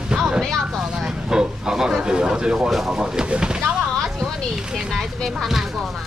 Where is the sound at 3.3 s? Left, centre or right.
Right.